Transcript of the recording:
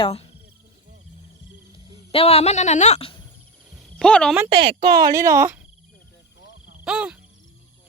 แต่ว่ามันอันนั้นเนาะ โพดออกมันแตกกอเลยเหรอ เออ